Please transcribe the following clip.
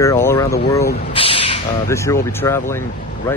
All around the world. This year we'll be traveling right